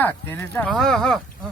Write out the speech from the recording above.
At, denize at. Aha aha.